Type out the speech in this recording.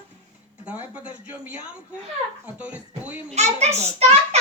Давай подождем Янку, а то рискуем не Это дождаться. Что?